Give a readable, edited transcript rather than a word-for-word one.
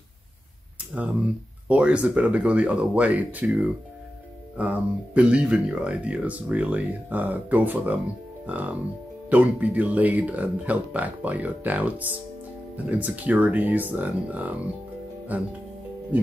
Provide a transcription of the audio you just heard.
Or is it better to go the other way, to believe in your ideas, really, go for them, don't be delayed and held back by your doubts and insecurities and